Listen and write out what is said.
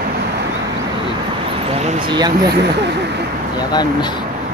Bangun siang ya kan.